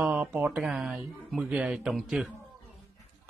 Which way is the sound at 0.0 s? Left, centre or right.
Centre.